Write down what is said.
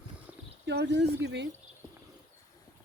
Gördüğünüz gibi.